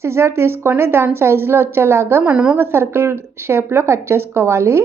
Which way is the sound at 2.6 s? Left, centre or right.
Right.